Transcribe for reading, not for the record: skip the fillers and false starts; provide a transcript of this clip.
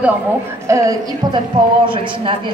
Domu i potem położyć na